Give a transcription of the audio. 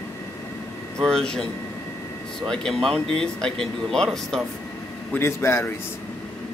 version. So I can mount this, I can do a lot of stuff with these batteries.